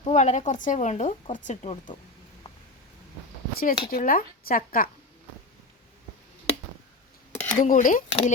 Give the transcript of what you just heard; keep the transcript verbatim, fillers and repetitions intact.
ഉപ്പ് വളരെ കുറച്ചേ വേണ്ടൂ, കുറച്ചിട്ട് കൊടുത്തു. കുറച്ച് വെച്ചിട്ടുള്ള ചക്ക ഇതും കൂടി ഇതിൽ.